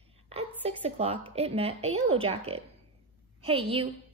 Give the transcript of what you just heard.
At 6 o'clock, it met a yellow jacket. "Hey, you!